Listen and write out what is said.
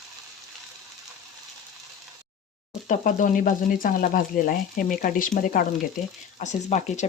उत्तप्पा दोन्ही बाजूनी चांगला भाजलेला आहे. हे मी एका डिशमध्ये काढून घेते. असेच बाकीच्या.